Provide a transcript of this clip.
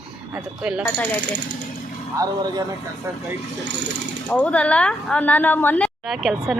ಅದಕ್ಕೂ ಎಲ್ಲ ಆಗೈತೆ. 6:30ಗೆ ಕೆಲಸ ಕೈ. ಹೌದಲ್ಲ, ನಾನು ಮೊನ್ನೆ ಕೆಲಸ.